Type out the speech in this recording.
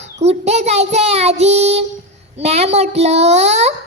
कुठे जायचंय आजी? म्या म्हटलं.